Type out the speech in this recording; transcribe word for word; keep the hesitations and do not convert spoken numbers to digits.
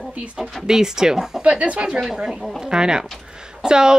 These two. These two. But this one's really pretty. I know. So